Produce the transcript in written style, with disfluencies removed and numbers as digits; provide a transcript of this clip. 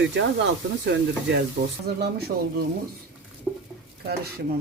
Koyacağız, altını söndüreceğiz dostlar. Hazırlamış olduğumuz karışımı.